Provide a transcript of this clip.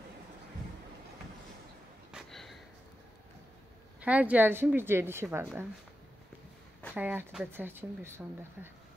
Hər gəlişin bir gedişi var da. Həyatı da çəkim bir son dəfə.